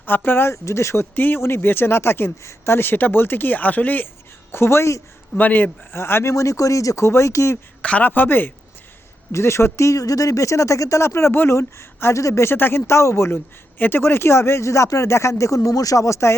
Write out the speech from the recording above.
আপনারা যদি সত্যিই উনি বেঁচে না থাকেন, তাহলে সেটা বলতে কি আসলেই খুবই মানে আমি মনে করি যে খুবই কি খারাপ হবে? যদি সত্যিই যদি উনি বেঁচে না থাকেন তাহলে আপনারা বলুন, আর যদি বেঁচে থাকেন তাও বলুন। এতে করে কি হবে, যদি আপনারা দেখান, দেখুন মুমূর্ষু অবস্থায়।